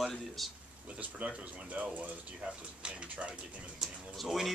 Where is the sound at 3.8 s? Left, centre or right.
Centre.